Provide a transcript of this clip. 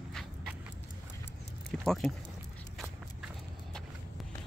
Keep walking.